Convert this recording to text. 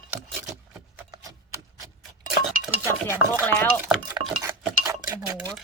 ดูจากเสียงโคกแล้ว โอ้โห